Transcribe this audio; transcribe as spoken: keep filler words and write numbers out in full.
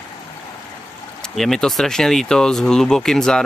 Je mi to strašně líto, s hlubokým zármutkem.